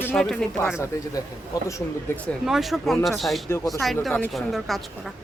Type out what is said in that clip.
জন্য এটা নিতে পারবেন। এই যে দেখেন কত সুন্দর দেখছেন, 950। সাইড দিয়েও কত সুন্দর সাইড দিয়ে অনেক সুন্দর কাজ করা।